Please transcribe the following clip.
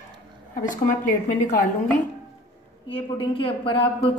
अब इसको मैं प्लेट में निकाल लूँगी। ये पुडिंग के ऊपर आप